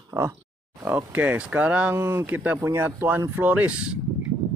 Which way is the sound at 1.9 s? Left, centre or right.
Right.